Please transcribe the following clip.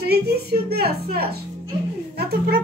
Иди сюда, Саш. А то.